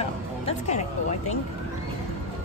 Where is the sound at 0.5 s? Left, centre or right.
Centre.